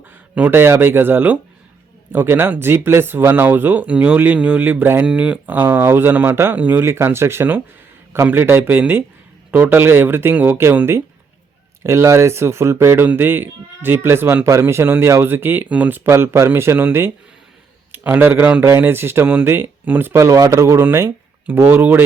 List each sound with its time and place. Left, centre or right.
0.5 s speech: right
20.8 s speech: right